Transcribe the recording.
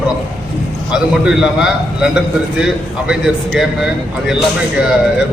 அது மட்டும் இல்லாமல் London bridge, Avengers game, அது எல்லாமே இங்கே.